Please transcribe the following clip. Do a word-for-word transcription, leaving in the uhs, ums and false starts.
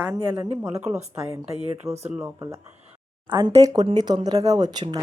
ధాన్యాలన్నీ మొలకలు వస్తాయంట ఏడు రోజుల లోపల. అంటే కొన్ని తొందరగా వచ్చున్నాయి.